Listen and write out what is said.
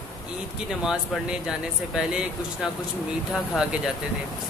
ईद की नमाज़ पढ़ने जाने से पहले कुछ ना कुछ मीठा खा के जाते थे।